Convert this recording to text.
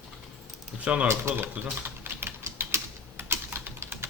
Optional product죠.